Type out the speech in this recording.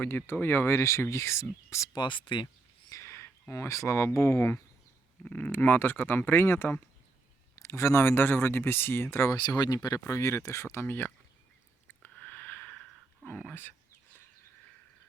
То я вирішив їх спасти. Ось, слава Богу, маточка там прийнята. Вже навіть даже вроді би сіє. Треба сьогодні перепровірити, що там і як. Ось.